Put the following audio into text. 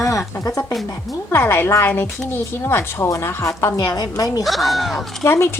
มันก็จะเป็นแบบนี้หลาย ๆ ลายในที่นี้ที่น้ำหวานโชว์นะคะ ตอนนี้ไม่มีขายแล้วย้ำอีก